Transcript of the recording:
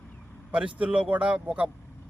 పరిస్థితుల్లో కూడా ఒక